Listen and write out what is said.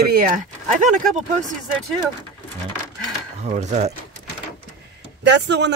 Yeah, I found a couple posties there too. Oh, what is that? That's the one.